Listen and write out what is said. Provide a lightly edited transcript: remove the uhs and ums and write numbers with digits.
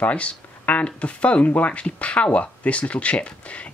Device, and the phone will actually power this little chip.